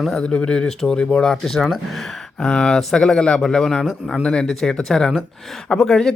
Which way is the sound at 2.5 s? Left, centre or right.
Centre.